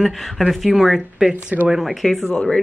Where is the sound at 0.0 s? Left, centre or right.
Centre.